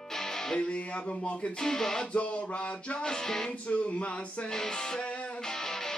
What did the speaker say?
Lately I've been walking to the door, I just came to my senses.